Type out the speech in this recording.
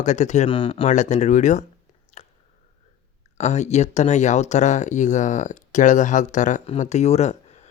ಆಕತ್ತೈತೆ ಹೇಳಿ ಮಾಡ್ಲತ್ತೇನೆ ರೀ ವಿಡಿಯೋ. ಎತ್ತನ ಯಾವ ಥರ ಈಗ ಕೆಳಗೆ ಹಾಕ್ತಾರೆ ಮತ್ತು ಇವ್ರು.